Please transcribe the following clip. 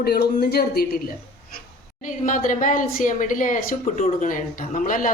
പൊടികളൊന്നും ചേർത്തിട്ടില്ല. ഇത് മധുരം ബാലൻസ് ചെയ്യാൻ വേണ്ടി ലേശം ഉപ്പിട്ട് കൊടുക്കണേ കേട്ടോ. നമ്മളെല്ലാ.